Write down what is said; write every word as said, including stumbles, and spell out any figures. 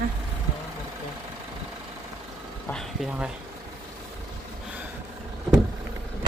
ไปพี่น้องไป